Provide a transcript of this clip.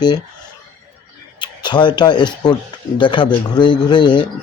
6টা স্পট দেখাবে ঘুরে ঘুরে।